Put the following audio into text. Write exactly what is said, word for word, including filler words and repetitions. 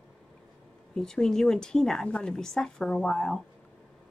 Between you and Tina, I'm going to be set for a while.